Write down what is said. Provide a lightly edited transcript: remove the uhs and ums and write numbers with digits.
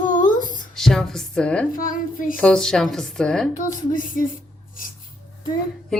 Toz. Şam fıstığı. Fan fıstığı. Toz şam fıstığı. Toz fıstığı.